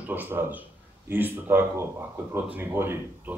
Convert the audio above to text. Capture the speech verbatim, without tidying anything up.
To što radiš. Isto tako, ako je protivnik bolji, to.